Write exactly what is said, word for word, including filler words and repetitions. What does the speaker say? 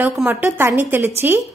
அளவுக்கு மட்டும் தண்ணி தெளித்து.